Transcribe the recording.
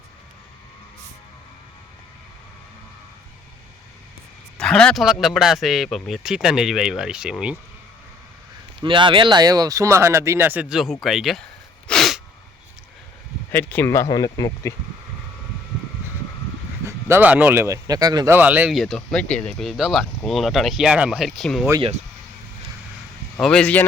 ધાણા થોડાક નબળા છે, પણ મેથી ત્યાં નેરવાઈ વાળી છે. હું ને આ વેલા એવા સુમાહાના દીના છે, જો હુકાઈ ગયા. હેરખી માહો નથી મુકતી. દવા ન લેવાય ને કાંકની દવા લેવીએ તો મટી જાય. પછી દવા કોણ અટાણે શિયાળામાં હરખીમાં હોય જ. હવે.